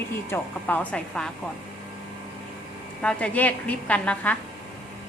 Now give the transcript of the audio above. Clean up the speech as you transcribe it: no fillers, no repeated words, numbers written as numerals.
วิธีเจาะกระเป๋าใส่ฝาก่อน เราจะแยกคลิปกันนะคะ